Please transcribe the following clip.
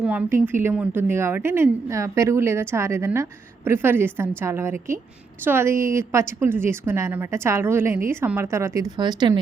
Vomiting feeling ఉంటుంది కాబట్టి నేను పెరుగు లేదా చారు ఏదన్నా ప్రిఫర్ చేస్తాను చాలా వరకు. సో అది పచ్చి పులుసు చేసుకున్నాను అనమాట. చాలా రోజులైంది సమ్మర్ తర్వాత ఇది ఫస్ట్ టైం.